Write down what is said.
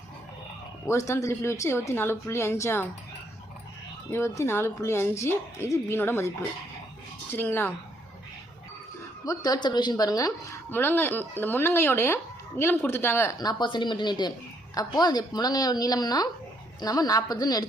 ஒரு ஸ்தானம் தள்ளி புள்ளி வச்சு 24.5ஆ? 24.5. இது பீனோட மதிப்பு. சரிங்களா? இப்போ தேர்ட் சப்டிவிஷன் பாருங்கள். முழங்கை, இந்த முன்னங்கையோடைய நீளம் கொடுத்துட்டாங்க 40 சென்டிமீட்டர்னுட்டு. அப்போது அது முழங்கையோட நீளம்னா நம்ம 40ன்னு எடுத்து.